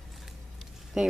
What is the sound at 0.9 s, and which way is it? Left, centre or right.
Speech, centre.